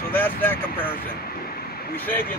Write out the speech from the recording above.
So that's that comparison. We save you.